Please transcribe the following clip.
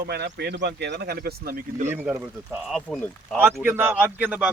పేను బంక్ ఏదైనా కనిపిస్తుందా మీకు ఇందులో? ఏం కనబడుతుంది, సాఫ్ ఉన్నది. ఆకు కింద.